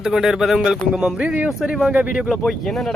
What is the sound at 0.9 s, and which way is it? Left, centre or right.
Speech, right.